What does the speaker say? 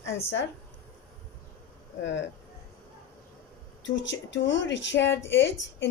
Answer. To recharge it.